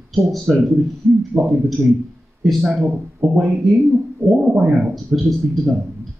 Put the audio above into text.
Tall stones with a huge block in between is that of a way in or a way out that has been denied.